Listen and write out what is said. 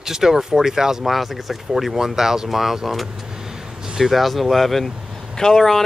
Just over 40,000 miles. I think it's like 41,000 miles on it. It's 2011. Color on